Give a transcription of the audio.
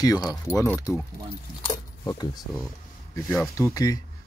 Key you have one or two? One key. Okay, so if you have two key.